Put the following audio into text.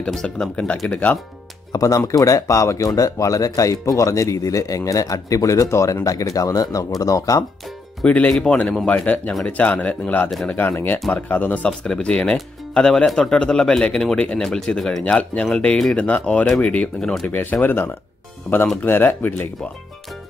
Items ഒക്കെ നമുക്ക് ഉണ്ടാക്കിയെടുക്കാം. അപ്പോൾ നമുക്കിവിടെ പാവയ്ക്ക കൊണ്ട് വളരെ കയ്പ് കുറഞ്ഞ രീതിയിൽ എങ്ങനെ അടിപൊളി ഒരു തോരൻ ഉണ്ടാക്കിയെടുക്കാമെന്ന് നമുക്കിവിടെ നോക്കാം. വീട്ടിലേക്ക് പോകുന്നതിന് മുമ്പായിട്ട് ഞങ്ങളുടെ ചാനൽ നിങ്ങൾ ആദ്യമായിട്ടാണ് കാണണമെങ്കിൽ മറക്കാതെ ഒന്ന് സബ്സ്ക്രൈബ് ചെയ്യണേ. അതേപോലെ തൊട്ടടുത്തുള്ള ബെല്ലൈക്കനും കൂടി എനേബിൾ ചെയ്ത് കഴിഞ്ഞാൽ ഞങ്ങൾ ഡെയിലി ഇടുന്ന ഓരോ വീഡിയോയും നിങ്ങൾക്ക് നോട്ടിഫിക്കേഷൻ വരുന്നതാണ്. അപ്പോൾ നമുക്ക് നേരെ വീട്ടിലേക്ക് പോകാം.